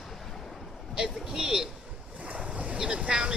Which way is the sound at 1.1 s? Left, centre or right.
Centre.